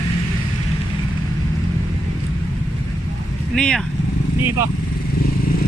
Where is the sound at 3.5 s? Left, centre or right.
Centre.